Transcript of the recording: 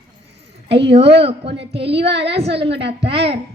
ஐயோ, கொஞ்சம் தெளிவாக தான் சொல்லுங்க டாக்டர்.